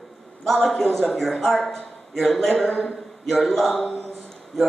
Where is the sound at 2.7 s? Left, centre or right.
Left.